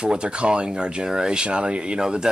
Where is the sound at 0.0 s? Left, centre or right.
Centre.